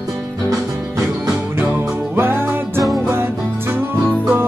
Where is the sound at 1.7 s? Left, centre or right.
Right.